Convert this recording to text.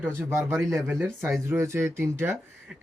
এটা হচ্ছে বারবারি লেভেলের, সাইজ রয়েছে তিনটা।